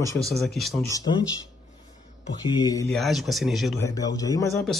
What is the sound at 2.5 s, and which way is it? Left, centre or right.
Speech, centre.